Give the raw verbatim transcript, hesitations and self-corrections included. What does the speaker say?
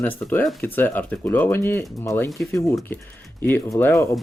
Не статуетки, це артикульовані маленькі фігурки. І в Лео.